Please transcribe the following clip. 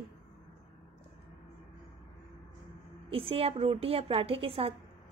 इसे आप रोटी या पराठे के साथ